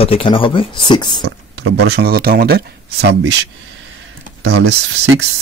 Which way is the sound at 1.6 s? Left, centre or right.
Right.